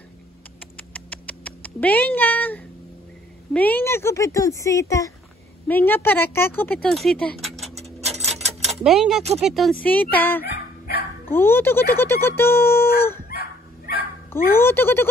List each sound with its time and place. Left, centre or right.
0.9 s rodents: centre
3.5 s speech: centre
7.4 s a sound: centre
7.7 s a sound: right
8.8 s speech: centre
13.3 s dog: left
14.5 s speech: centre